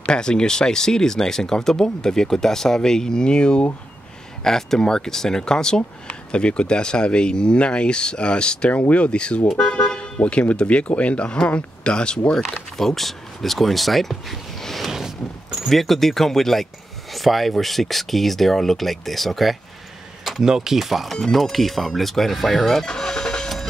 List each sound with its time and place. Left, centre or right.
0.0 s speech: left
4.4 s speech: centre; by 9.4 s left
9.5 s speech: centre
12.7 s speech: centre
14.9 s a sound: centre
15.7 s speech: centre
20.4 s speech: centre
22.8 s vehicle: centre